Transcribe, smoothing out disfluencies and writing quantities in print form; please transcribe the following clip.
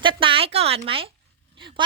จะตายก่อนไหม